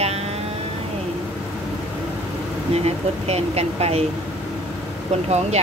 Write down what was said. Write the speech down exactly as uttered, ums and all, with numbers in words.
ได้ นะคะทดแทนกันไป คนท้องอยาก